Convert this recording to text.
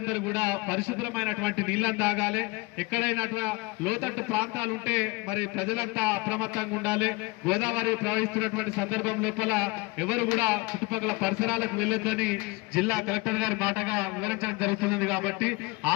అందరూ కూడా పరిశుభ్రమైనటువంటి నీళ్ళని తాగాలి. ఎక్కడైనా లోతట్టు ప్రాంతాలు ఉంటే మరి ప్రజలంతా అప్రమత్తంగా ఉండాలి. గోదావరి ప్రవహిస్తున్నటువంటి సందర్భం లోపల ఎవరు కూడా చుట్టుపక్కల పరిసరాలకు వెళ్ళొద్దని జిల్లా కలెక్టర్ గారి మాటగా వివరించడం జరుగుతున్నది. కాబట్టి.